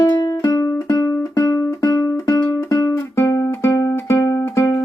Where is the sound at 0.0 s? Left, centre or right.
Left.